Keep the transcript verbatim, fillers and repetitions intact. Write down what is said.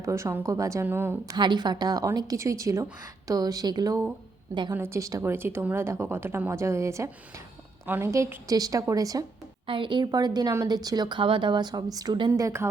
তারপর শঙ্খ বাজানো, হাঁড়ি ফাটা, অনেক কিছুই ছিল। তো সেগুলোও দেখানোর চেষ্টা করেছি। তোমরাও দেখো কতটা মজা হয়েছে, অনেকেই চেষ্টা করেছে। আর এর পরের দিন আমাদের ছিল খাওয়া দাওয়া, সব স্টুডেন্টদের খাওয়া।